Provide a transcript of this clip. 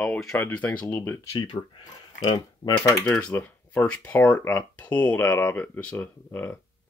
I always try to do things a little bit cheaper. Matter of fact, there's the first part I pulled out of it. It's a